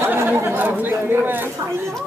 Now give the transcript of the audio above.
I know.